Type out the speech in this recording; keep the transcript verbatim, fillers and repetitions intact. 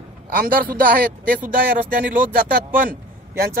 आमदार सुद्धा आहेत, ते सुद्धा या रस्त्याने रोज जातात, पण यांचा.